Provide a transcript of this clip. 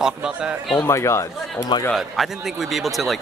Talk about that. Oh my god. Oh my god. I didn't think we'd be able to like